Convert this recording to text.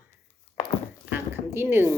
คำที่หนึ่ง